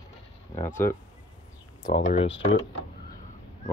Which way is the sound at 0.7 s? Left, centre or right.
Centre.